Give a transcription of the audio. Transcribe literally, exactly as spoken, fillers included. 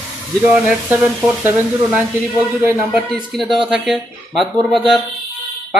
Zero one eight seven four seven zero nine triple zero এই নাম্বারটি স্ক্রিনে দেওয়া থাকে। মাতবর বাজার।